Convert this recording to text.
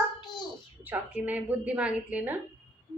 चॉकी नाही, बुद्धी मागितली ना.